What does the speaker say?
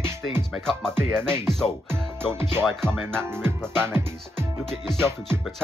16s make up my DNA. So don't you try coming at me with profanities. You'll get yourself into